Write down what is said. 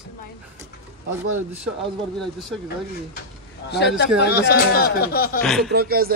I was about to be like, this truck is ugly. No, I'm just kidding. I'm just kidding. I'm just kidding. The truck.